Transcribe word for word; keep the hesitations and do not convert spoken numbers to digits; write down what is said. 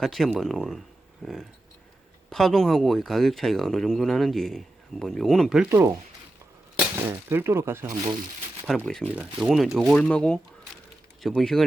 같이 한번 오늘 예, 파동하고 가격 차이가 어느 정도 나는지 한번 요거는 별도로 예, 별도로 가서 한번 팔아보겠습니다. 요거는 요거 얼마고 저번 시간에.